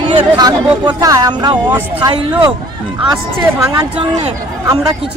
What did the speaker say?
থাকবো কোথায়? আমরা অস্থায়ী লোক, আসছে ভাঙার জন্যে, আমরা কিছু।